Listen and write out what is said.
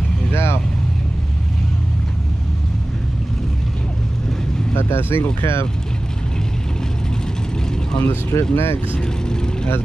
He's out. Got that single cab on the strip next. That's